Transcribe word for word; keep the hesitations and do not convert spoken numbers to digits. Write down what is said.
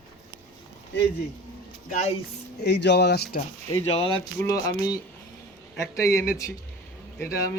এই যে গাইস, এই জবা গাছটা, এই জবা গাছগুলো আমি একটাই এনেছি, এটা আমি।